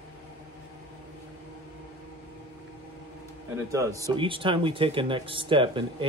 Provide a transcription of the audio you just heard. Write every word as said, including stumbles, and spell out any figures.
And it does. So each time we take a next step, an